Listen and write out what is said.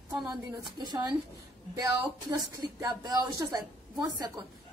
Turn on the notification bell. Just click that bell. It's just like 1 second.